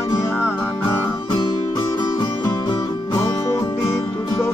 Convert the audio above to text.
Mañana. Confundí tus